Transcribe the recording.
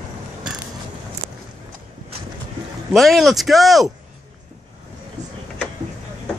Lane, let's go!